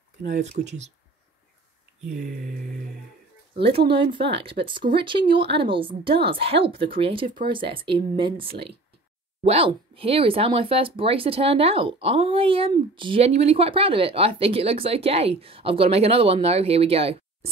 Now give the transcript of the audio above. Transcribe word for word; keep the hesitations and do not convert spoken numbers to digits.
Can I have squitches? Yeah. Little known fact, but scritching your animals does help the creative process immensely. Well, here is how my first bracer turned out. I am genuinely quite proud of it. I think it looks okay. I've got to make another one though. Here we go.